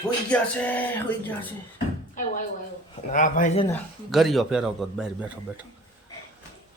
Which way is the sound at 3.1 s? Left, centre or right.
Left.